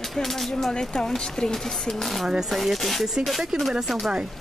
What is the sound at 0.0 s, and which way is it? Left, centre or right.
Speech, centre.